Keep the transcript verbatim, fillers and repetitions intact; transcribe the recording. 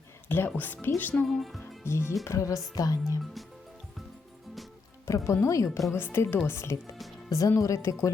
для успішного її проростання. Пропоную провести дослід, занурити куль.